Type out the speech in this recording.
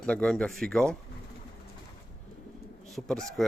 Na gołębia Figo. Super.